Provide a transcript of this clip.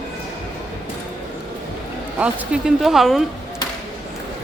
আজকে কিন্তু হারুন।